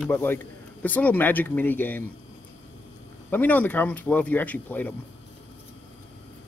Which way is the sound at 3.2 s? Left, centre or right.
Centre.